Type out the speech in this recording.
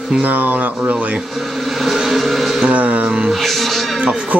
No, not really. Of course.